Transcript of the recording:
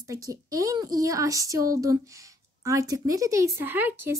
En iyi aşçı oldun. Artık neredeyse herkes